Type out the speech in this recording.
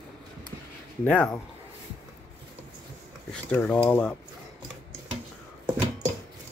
Now, you stir it all up.